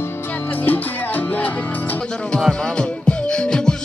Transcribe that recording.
Я Каміла. Подарувала. А, мама.